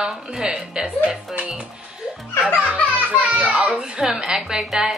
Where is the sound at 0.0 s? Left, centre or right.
Centre.